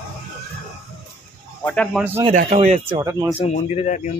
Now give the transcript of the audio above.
হঠাৎ মানুষের সঙ্গে দেখা হয়ে যাচ্ছে, হঠাৎ মানুষের সঙ্গে মন্দিরে।